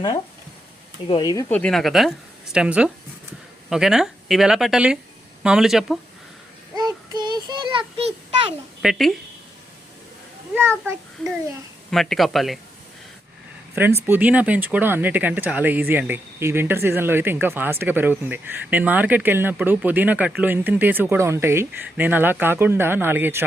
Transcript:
ఇగో ఇవి పుదీనా కదా స్టెమ్స్, ఓకేనా? ఇవి ఎలా పెట్టాలి మామూలు చెప్పు? పెట్టి మట్టి కప్పాలి. ఫ్రెండ్స్, పుదీనా పెంచుకోవడం అన్నిటికంటే చాలా ఈజీ అండి. ఈ వింటర్ సీజన్లో అయితే ఇంకా ఫాస్ట్గా పెరుగుతుంది. నేను మార్కెట్కి వెళ్ళినప్పుడు పుదీనా కట్టలు ఇంత ఇంతేసి కూడా ఉంటాయి. నేను అలా కాకుండా 4-5.